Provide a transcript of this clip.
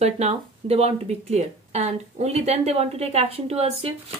But now they want to be clear, and only then they want to take action towards you.